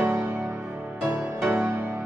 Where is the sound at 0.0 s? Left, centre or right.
Right.